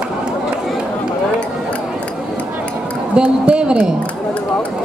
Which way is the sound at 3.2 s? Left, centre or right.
Right.